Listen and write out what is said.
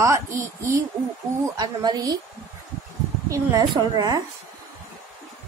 ஆ, இ, ஈ, உ, ஊ அந்த மாதிரி. இருங்க சொல்கிறேன்.